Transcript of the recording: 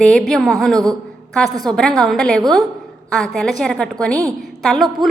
దేభ్యం మొహం నువ్వు, కాస్త శుభ్రంగా ఉండలేవు? ఆ తెల్లచీర కట్టుకొని తల్లో పూలు.